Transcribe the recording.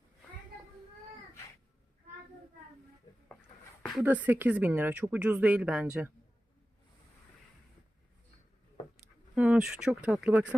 Bu da 8.000 lira. Çok ucuz değil bence. Ha, şu çok tatlı. Baksana.